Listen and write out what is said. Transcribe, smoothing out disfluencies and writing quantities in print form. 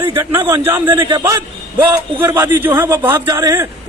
घटना को अंजाम देने के बाद वो उग्रवादी जो है वो भाग जा रहे हैं।